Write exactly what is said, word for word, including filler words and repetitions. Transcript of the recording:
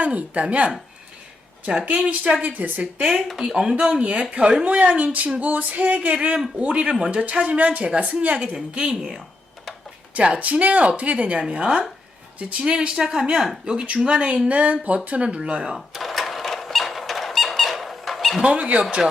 있다면, 자, 게임이 시작이 됐을 때 이 엉덩이에 별 모양인 친구 세 개를, 오리를 먼저 찾으면 제가 승리하게 되는 게임이에요. 자, 진행은 어떻게 되냐면 이제 진행을 시작하면 여기 중간에 있는 버튼을 눌러요. 너무 귀엽죠?